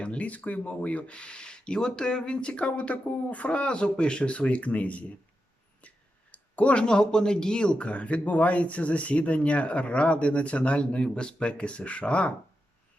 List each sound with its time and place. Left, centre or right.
0.0 s a man's voice: left
5.8 s a sound: left
6.8 s a man's voice: centre